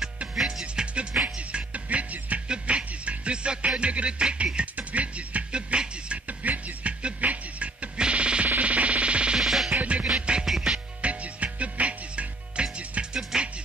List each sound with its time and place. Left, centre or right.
0.7 s music: right
2.4 s music: right
6.4 s music: right
9.4 s music: centre
9.7 s music: right
13.1 s music: right